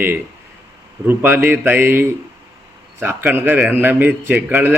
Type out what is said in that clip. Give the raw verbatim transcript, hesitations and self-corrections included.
रुपालीताई चाकणकर यांना मी चेकाळल्या.